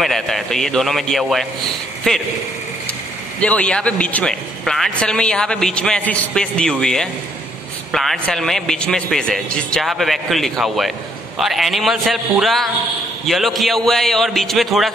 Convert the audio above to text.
में रहता है, तो ये दोनों में दिया हुआ है। फिर देखो यहाँ पे बीच में प्लांट सेल में यहाँ पे बीच में ऐसी स्पेस दी हुई है, प्लांट सेल में बीच में स्पेस है जिस जहाँ पे वैक्यूल लिखा हुआ है, और एनिमल सेल पूरा येलो किया हुआ है और बीच में थोड़ा।